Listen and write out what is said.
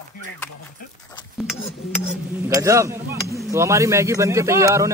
गजब। तो हमारी मैगी बनके तैयार होने।